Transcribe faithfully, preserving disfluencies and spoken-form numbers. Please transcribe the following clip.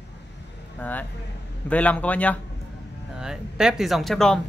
Đấy, vê năm các bác nhá. Đấy, tép thì dòng chép đom.